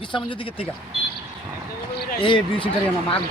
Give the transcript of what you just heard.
বিশ্রামগঞ্জ দিকের থেকে। এই 2 সিটার।